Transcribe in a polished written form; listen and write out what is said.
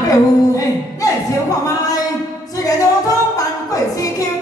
伯父，你会小看觅，虽然路通万过死桥。